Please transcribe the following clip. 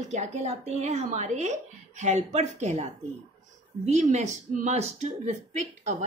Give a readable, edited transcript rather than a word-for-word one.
क्या कहलाते हैं? हमारे हेल्पर्स कहलाते हैं। We must respect our